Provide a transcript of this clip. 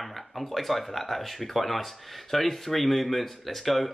AMRAP. I'm quite excited for that. That should be quite nice. So only 3 movements. Let's go.